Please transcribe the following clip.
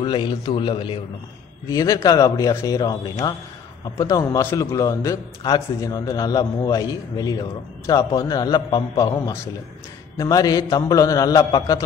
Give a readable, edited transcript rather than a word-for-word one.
உள்ளே இழுத்து உள்ளே வெளியே விடணும். இது எதற்காக அப்படியா செய்கிறோம் அப்படின்னா, அப்போ தான் உங்கள் மசிலுக்குள்ளே வந்து ஆக்சிஜன் வந்து நல்லா மூவ் ஆகி வெளியில் வரும். ஸோ அப்போ வந்து நல்லா பம்ப் ஆகும் மசில். இந்த மாதிரி தம்பில் வந்து நல்லா பக்கத்தில்.